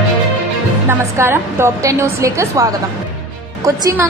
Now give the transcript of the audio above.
നമസ്കാരം, ടോപ്പ് 10 ന്യൂസിലേക്ക് സ്വാഗതം. കൊച്ചി.